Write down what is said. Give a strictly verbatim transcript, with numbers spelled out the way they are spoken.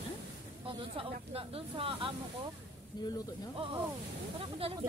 Oh, doon sa, na, doon sa amo ko. Niluluto nyo? Oo. Tara, kadala.